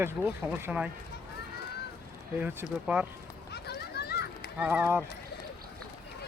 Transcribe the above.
আসবো, সমস্যা নাই। এই হচ্ছে ব্যাপার। আর।